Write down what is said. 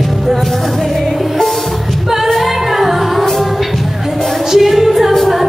Mereka hanya cinta.